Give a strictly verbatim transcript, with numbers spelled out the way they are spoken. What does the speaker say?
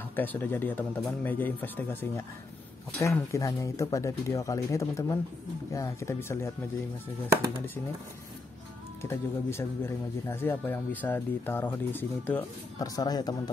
Oke, sudah jadi ya teman-teman meja investigasinya. Oke, mungkin hanya itu pada video kali ini teman-teman. Ya, kita bisa lihat meja investigasinya di sini. Kita juga bisa berimajinasi apa yang bisa ditaruh di sini itu terserah ya teman-teman.